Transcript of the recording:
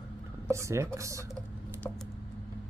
26.